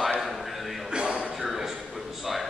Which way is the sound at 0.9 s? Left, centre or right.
Centre.